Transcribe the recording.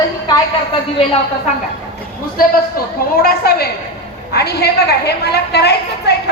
काय करता, दिवे लावता सांगा? नुसते बसतो थोडासा वेळ. आणि हे बघा, हे मला करायचंच आहे.